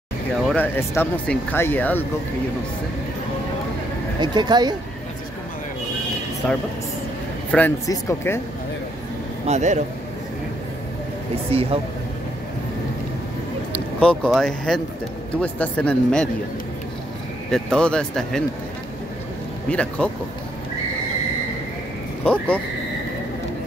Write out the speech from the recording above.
Y ahora estamos en calle algo que yo no sé. ¿En qué calle? Francisco Madero. Starbucks. ¿Francisco qué? Madero. Madero. Sí. I see how. Coco, hay gente. Tú estás en el medio de toda esta gente. Mira, Coco. Coco.